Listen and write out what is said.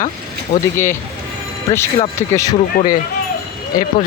ওদিকে press club থেকে শুরু করে এ।